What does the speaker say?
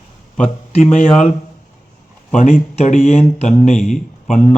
பத்திமையால் பணித்தடியேன் தன்னை.